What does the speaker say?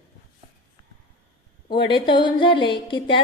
वडे तळून झाले की त्या